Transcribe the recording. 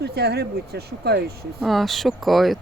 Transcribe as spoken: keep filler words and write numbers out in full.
Грибуться, шукають щось. А, шукають.